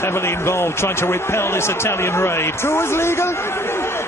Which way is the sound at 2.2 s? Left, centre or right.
Left.